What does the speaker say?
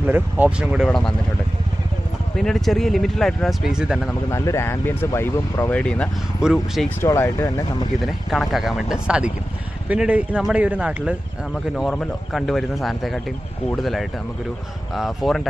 ഉള്ളൊരു ഓപ്ഷൻ കൂടി ഇവിടെ വന്നിട്ടുണ്ട്. പിന്നീട് ചെറിയ ലിമിറ്റഡ് ആയിട്ടുള്ള സ്പേസിൽ തന്നെ നമുക്ക് നല്ലൊരു ആംബിയൻസ് വൈബും പ്രൊവൈഡ് ചെയ്യുന്ന ഒരു ഷേക്ക് സ്റ്റോളായിട്ട് തന്നെ നമുക്കിതിനെ കണക്കാക്കാൻ വേണ്ടി സാധിക്കും. പിന്നീട് നമ്മുടെ ഈ ഒരു നാട്ടിൽ നമുക്ക് നോർമൽ കണ്ടുവരുന്ന സാധനത്തെക്കാട്ടിയും കൂടുതലായിട്ട് നമുക്കൊരു ഫോറിൻ.